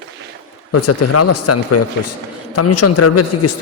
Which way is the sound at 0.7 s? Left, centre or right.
Left.